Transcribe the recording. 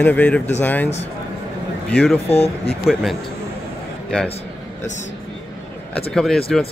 Innovative designs, beautiful equipment. Guys, that's a company that's doing